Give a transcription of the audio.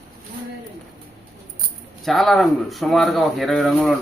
చాలా రంగులు, సుమారుగా ఒక 20 రంగులు.